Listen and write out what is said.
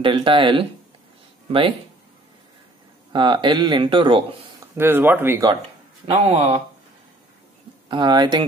Delta L by L into rho. This is what we got. Now I think.